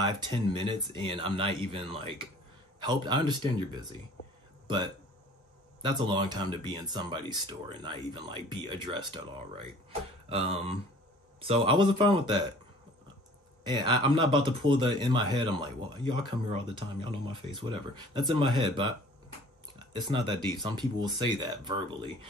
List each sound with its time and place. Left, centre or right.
0.0 s speech: centre
10.3 s speech: centre
13.7 s speech: centre
20.3 s speech: centre
20.7 s speech: centre